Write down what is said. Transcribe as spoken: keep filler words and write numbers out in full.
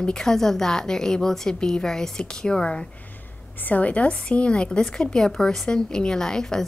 Because of that, they're able to be very secure. So it does seem like this could be a person in your life as